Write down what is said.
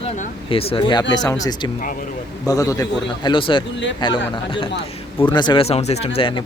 हे सर, हे आपले साऊंड सिस्टीम बघत होते पूर्ण. Hello sir, hello म्हणा. पूर्ण सगळं साऊंड सिस्टमचं यांनी.